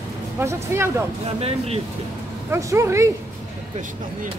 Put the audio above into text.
Was dat voor jou dan? Ja, mijn briefje. Oh, sorry. Ik wist nog niet.